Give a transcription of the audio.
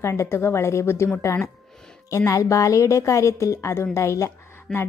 കണ്ടെത്തുക വളരെ ബുദ്ധിമുട്ടാണ്. എന്നാൽ ബാലയുടെ കാര്യത്തിൽ അതുണ്ടായില്ല.